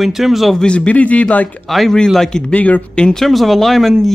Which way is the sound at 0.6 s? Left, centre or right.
Left.